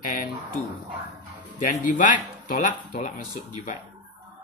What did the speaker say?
N2. Dan divide, tolak, tolak masuk divide.